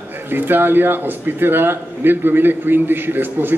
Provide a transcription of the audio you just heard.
L'Italia ospiterà nel 2015 l'esposizione.